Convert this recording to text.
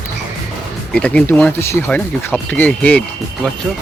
এটা কিন্তু মনে হচ্ছে সে হয় না সব থেকে হেড, দেখতে পাচ্ছ।